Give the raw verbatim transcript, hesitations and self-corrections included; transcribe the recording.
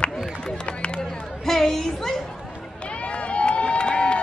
Paisley.